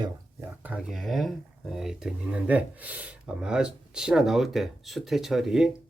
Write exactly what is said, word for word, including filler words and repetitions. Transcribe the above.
약하게 있는데 아마 신화 나올 때 수태 처리.